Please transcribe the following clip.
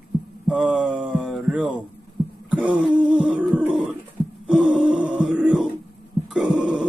Орел. Король. Орел.